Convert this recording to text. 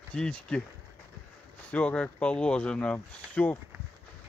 Птички. Все как положено. Все.